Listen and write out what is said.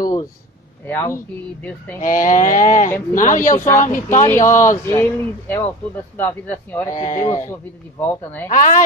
É algo que Deus tem. É, não, e eu sou uma vitoriosa. Ele é o autor da vida da senhora, que deu a sua vida de volta, né? Ah,